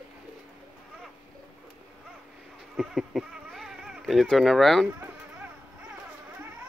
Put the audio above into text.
Can you turn around?